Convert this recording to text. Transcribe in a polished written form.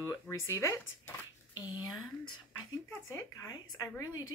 Receive it. And I think that's it, guys. I really do.